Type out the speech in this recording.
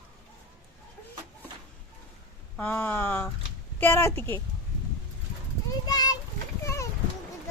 ആ, കേറാത്തിക്കേ.